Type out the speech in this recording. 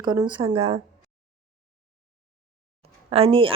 करून सांगा. आणि.